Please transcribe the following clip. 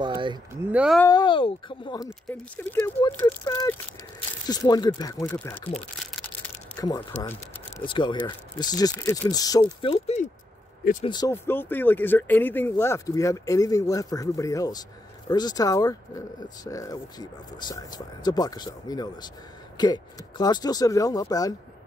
No! Come on, man. He's going to get one good pack. Just one good pack. One good pack. Come on. Come on, Prime. Let's go here. This is just, it's been so filthy. It's been so filthy. Like, is there anything left? Do we have anything left for everybody else? Urza's Tower. We'll keep out to the side. It's fine. It's a buck or so. We know this. Okay. Cloudsteel Citadel. Not bad.